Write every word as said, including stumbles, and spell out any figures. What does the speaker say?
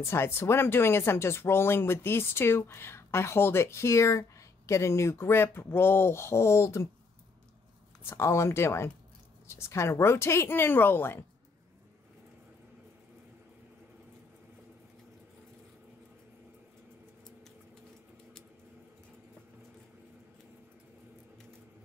Side. So what I'm doing is I'm just rolling with these two. I hold it here, get a new grip, roll, hold. That's all I'm doing. Just kind of rotating and rolling.